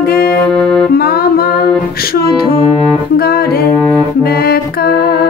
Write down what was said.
গে মামা শুধু গারে বেকা।